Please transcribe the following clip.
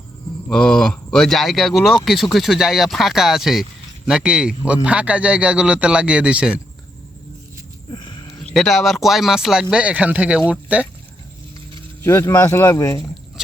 ও, ওই জায়গাগুলো কিছু কিছু জায়গা ফাঁকা আছে নাকি? ওই ফাঁকা জায়গাগুলোতে লাগিয়ে দিছেন। এটা আবার কয় মাস লাগবে এখান থেকে উঠতে? চৈত মাস লাগবে।